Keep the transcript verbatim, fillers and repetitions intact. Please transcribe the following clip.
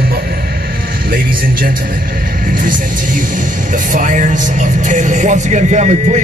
Ladies and gentlemen, we present to you the Fires of Pele. Once again, family, please.